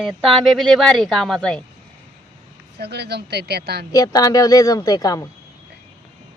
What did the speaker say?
तांबे बी लय भारी कामाचा आहे. सगळं जमतंय त्या तांबे. त्या तांब्यावर लय जमतंय काम.